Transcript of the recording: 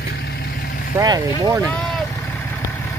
Friday morning.